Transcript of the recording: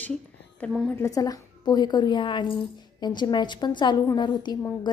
तर मग म्हटलं चला पोहे करूया आणि यांची मॅच पण चालू होणार होती. मग.